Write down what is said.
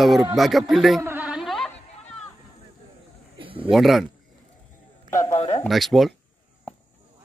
ஒரு backup fielding. 1 run. Next ball.